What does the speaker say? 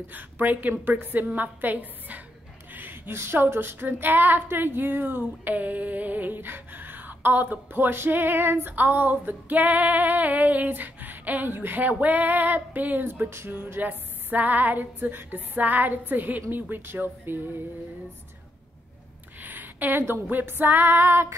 Breaking bricks in my face. You showed your strength after you ate all the portions, all the gates, and you had weapons, but you just decided to hit me with your fist. And the whips I